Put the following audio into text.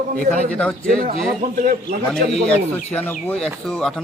এখানে যেটা হচ্ছে যে মানে এই 196, 198।